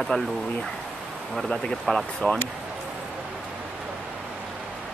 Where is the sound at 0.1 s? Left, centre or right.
Left.